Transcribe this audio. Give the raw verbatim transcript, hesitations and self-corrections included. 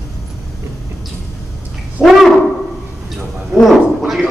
Ooh! Ooh, what'd you get?